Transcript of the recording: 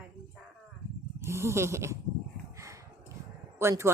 ดีจ้า อ้วนท้วน